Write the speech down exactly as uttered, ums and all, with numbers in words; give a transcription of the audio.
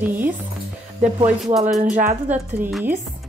Tris, depois o alaranjado da Tris.